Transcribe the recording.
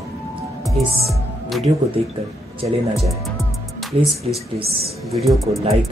Please video को देखकर चले ना जाए। Please please please video को लाइक।